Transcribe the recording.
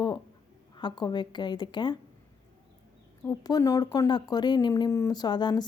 ಹಾಕ್ಕೋಬೇಕು. ಇದಕ್ಕೆ ಉಪ್ಪು ನೋಡ್ಕೊಂಡು ಹಾಕ್ಕೋರಿ, ನಿಮ್ಮ ನಿಮ್ಮ ಸ್ವಾದಾನುಸಾರ.